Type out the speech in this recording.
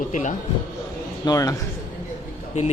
ಗೊತ್ತಿಲ್ಲ, ನೋಡೋಣ. ಇಲ್ಲಿ.